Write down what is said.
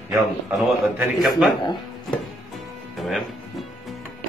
يلا أنا تاني الكبه. تمام.